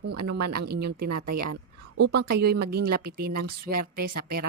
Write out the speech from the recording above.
Kung ano man ang inyong tinatayaan upang kayo'y maging lapitin ng swerte sa pera.